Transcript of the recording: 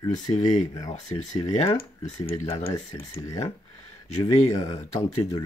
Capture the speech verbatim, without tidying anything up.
Le C V, alors c'est le C V un, le C V de l'adresse c'est le C V un. Je vais euh, tenter de